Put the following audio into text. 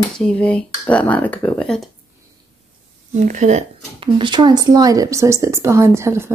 The TV, but that might look a bit weird. I'm gonna put it, I'm going to try and slide it so it sits behind the telephone.